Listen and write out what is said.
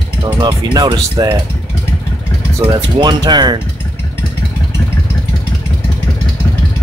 Don't know if you noticed that. So that's one turn.